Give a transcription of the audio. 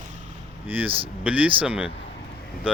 Із блісами.